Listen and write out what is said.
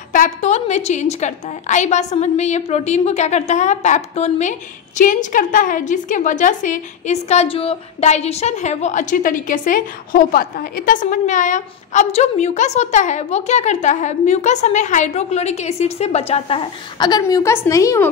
Peptone में change करता है। आई बात समझ में? ये प्रोटीन को क्या करता है, पेप्टोन में चेंज करता है, जिसके वजह से इसका जो डाइजेशन है वो अच्छी तरीके से हो पाता है। इतना समझ में आया। अब जो म्यूकस होता है वो क्या करता है, म्यूकस हमें हाइड्रोक्लोरिक एसिड से बचाता है। अगर म्यूकस नहीं होगा।